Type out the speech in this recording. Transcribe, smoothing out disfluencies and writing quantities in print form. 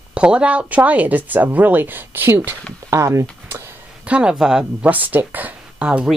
Pull it out, try it. It's a really cute, kind of a rustic